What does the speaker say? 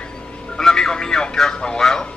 Un amigo mío que era su abogado.